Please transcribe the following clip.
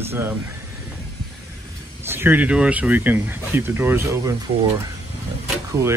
Security doors so we can keep the doors open for the cool air.